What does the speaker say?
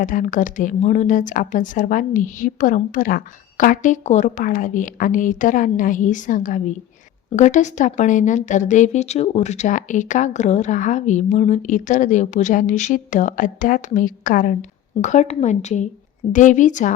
प्रदान करते. म्हणूनच आपण सर्वांनी ही परंपरा काटेकोर पाळावी आणि इतरांनाही सांगावी. घटस्थापनेनंतर देवीची ऊर्जा एकाग्र राहावी म्हणून इतर देवपूजा निषिद्ध. आध्यात्मिक कारण, घट म्हणजे देवीचा.